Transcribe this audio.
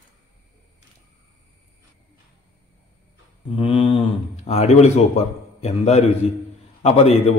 അടിപൊളി സൂപ്പർ, എന്താ രുചി. അപ്പോൾ അത് ഇത്.